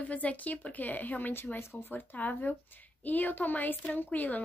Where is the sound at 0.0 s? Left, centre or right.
Left.